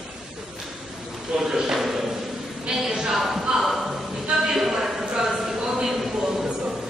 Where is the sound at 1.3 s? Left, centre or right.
Right.